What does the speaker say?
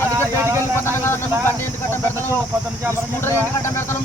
అందుకే బయటికి వెళ్ళిపోతాను కదా, నువ్వు బండి ఎందుకు అడ్డం పెడతావు? స్కూటర్ ఎందుకు అడ్డం పెడతావు?